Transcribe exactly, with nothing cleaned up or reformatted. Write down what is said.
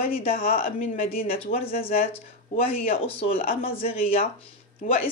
والدها من مدينة ورزازات وهي أصول أمازيغية.